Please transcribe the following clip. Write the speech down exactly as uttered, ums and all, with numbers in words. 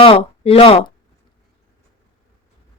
ল।